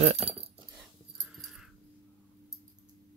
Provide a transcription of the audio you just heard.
It.